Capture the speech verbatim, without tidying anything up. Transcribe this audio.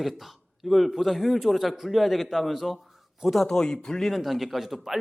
되겠다. 이걸 보다 효율적으로 잘 굴려야 되겠다 하면서 보다 더 이 불리는 단계까지도 빨리.